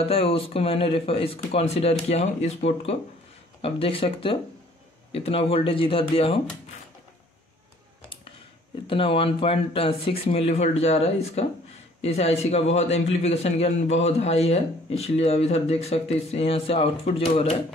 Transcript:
है उसको मैंने इसको कंसीडर किया हूँ इस पोर्ट को। आप देख सकते हो इतना वोल्टेज इधर दिया हूँ, इतना 1.6 मिलीवोल्ट जा रहा है इसका। इस आईसी का बहुत एम्पलीफिकेशन गेन बहुत हाई है, इसलिए आप इधर देख सकते हैं यहाँ से आउटपुट जो हो रहा है।